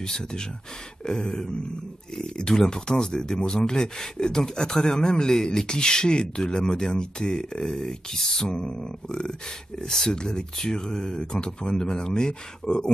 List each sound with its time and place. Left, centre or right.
0.0 s speech: centre